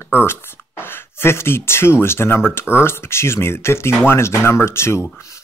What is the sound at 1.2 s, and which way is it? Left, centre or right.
Speech, left.